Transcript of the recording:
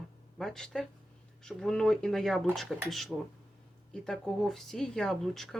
Бачите? Щоб воно і на яблучка пішло. І такого всі яблучка.